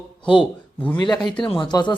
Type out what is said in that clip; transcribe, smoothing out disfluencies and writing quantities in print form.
हो, भूमीला काहीतरी महत्त्वाचं.